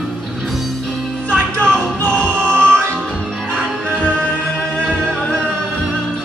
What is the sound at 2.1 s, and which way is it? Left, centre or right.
Music, left.